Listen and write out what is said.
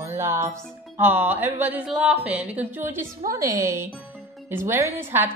Laughs. Oh, everybody's laughing because George is funny. He's wearing his hat.